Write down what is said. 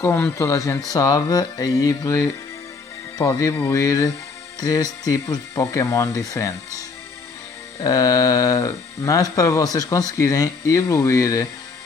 Como toda a gente sabe, a Evoli pode evoluir três tipos de Pokémon diferentes. Mas para vocês conseguirem evoluir